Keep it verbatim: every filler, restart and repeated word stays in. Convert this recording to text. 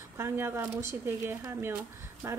광야가 못이 되게 하며.